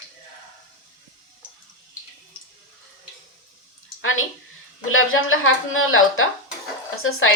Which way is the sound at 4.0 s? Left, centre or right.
Left.